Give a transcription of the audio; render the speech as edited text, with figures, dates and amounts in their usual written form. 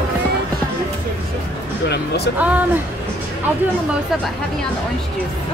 You want a mimosa? I'll do a mimosa, but heavy on the orange juice.